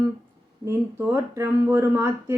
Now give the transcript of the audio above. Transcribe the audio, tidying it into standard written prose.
நின் தோற்றம் ஒரு மாத்திர.